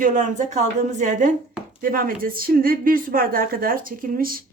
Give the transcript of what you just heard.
Videolarımıza kaldığımız yerden devam edeceğiz. Şimdi bir su bardağı kadar çekilmiş.